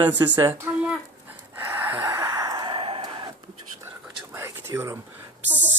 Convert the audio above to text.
Prensese. Tamam. Bu çocukları kaçırmaya gidiyorum. Psst.